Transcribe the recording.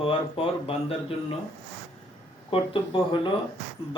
হওয়ার পর বান্দার জন্য কর্তব্য হলো।